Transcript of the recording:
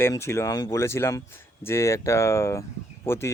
ছিল। আমি বলেছিলাম যে একটা প্রতি।